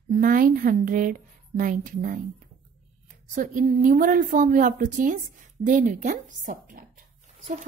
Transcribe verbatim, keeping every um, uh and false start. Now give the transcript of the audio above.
nine hundred ninety-nine. So in numeral form you have to change, then you can subtract. So